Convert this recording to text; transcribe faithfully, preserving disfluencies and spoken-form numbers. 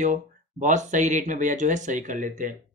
हो, बहुत सही रेट में भैया जो है सही कर लेते हैं।